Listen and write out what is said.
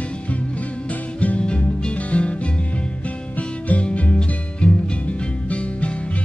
(no speech)